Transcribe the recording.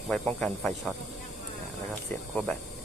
ไว้ป้องกันไฟช็อต แล้วก็เสียบขั้วแบต